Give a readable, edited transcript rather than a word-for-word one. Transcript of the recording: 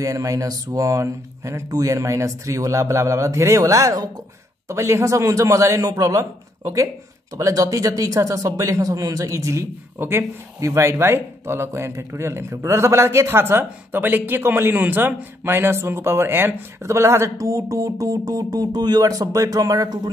N minus 1 हैन, 2n minus 3 होला, blah blah blah धेरै होला। तपाईले लेख्न सक्नुहुन्छ मजाले, no problem. Okay, तपाईलाई जति जति इच्छा छ सबै लेख्न सक्नुहुन्छ easily. Okay, divide by तलको an factorial an factorial. र तपाईलाई के थाहा छ, तपाईले के कमन लिनुहुन्छ, माइनस 1 को पावर एन। र तपाईलाई थाहा छ 2 2 2 2 2 2 योबाट सबै टर्मबाट 2 2।